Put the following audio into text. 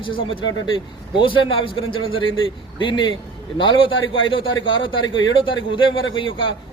సంబంధించినటువంటి పోస్టర్ను ఆవిష్కరించడం జరిగింది. దీన్ని 4వ తారీఖు, 5వ తారీఖు, 6వ తారీఖు, 7వ తారీఖు ఉదయం వరకు ఈ యొక్క